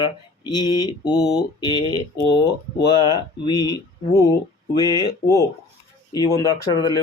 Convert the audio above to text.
E, uh, A, O, ವ, V, ಉ, ವೆ, ಓ ಈ ಒಂದು ಅಕ್ಷರದಲ್ಲಿ.